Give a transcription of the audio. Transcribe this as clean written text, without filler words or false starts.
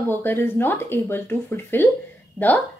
Worker is not able to fulfill the